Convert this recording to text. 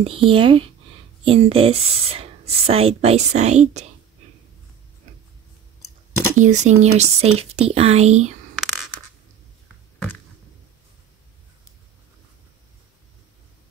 Here in this side by side, using your safety eye.